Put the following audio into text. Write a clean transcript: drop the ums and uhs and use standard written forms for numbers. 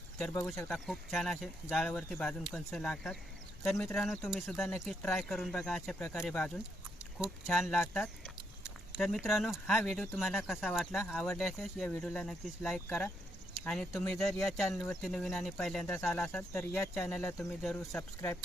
तर बघू शकता, खूप छान असे जाळावरती भाजून कणसं लागतात. तर मित्रांनो, तुम्ही सुद्धा नक्कीच ट्राय करून बघा, अशा प्रकारे भाजून खूप छान लागतात. तर मित्रांनो, हा व्हिडिओ तुम्हाला कसा वाटला? आवडला असल्यास या व्हिडिओला नक्कीच लाईक करा आणि तुम्ही जर या चॅनलवरती नवीन आणि पहिल्यांदाच आला असाल तर या चॅनलला तुम्ही जरूर सबस्क्राईब.